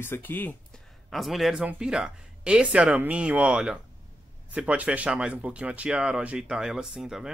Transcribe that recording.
Isso aqui, as mulheres vão pirar. Esse araminho, olha, você pode fechar mais um pouquinho a tiara, ó, ajeitar ela assim, tá vendo?